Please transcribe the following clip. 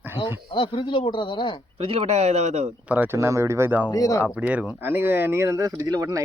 அதான் ஃப்ரிட்ஜில் போட்டுறதானே? ஃப்ரிட்ஜில் போட்டால் ஏதாவது. அப்புறம் சுண்ணாம்பு எப்படி போய் இதாகும், அப்படியே இருக்கும். அன்னைக்கு நீங்கள் வந்து ஃப்ரிட்ஜில் போட்டு.